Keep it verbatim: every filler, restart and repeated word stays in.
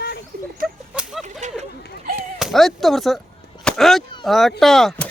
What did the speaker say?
এই তো পড়ছে, এই একটা।